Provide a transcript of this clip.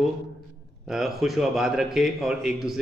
खुश आबाद रखे और एक दूसरे।